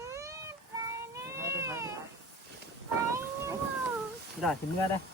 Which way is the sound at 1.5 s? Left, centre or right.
Centre.